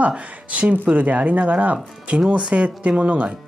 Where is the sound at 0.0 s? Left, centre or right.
Right.